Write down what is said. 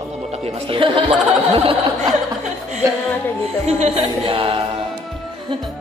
Allah botak yang astagfirullah. Janganlah kayak gitu, Mas. Iya.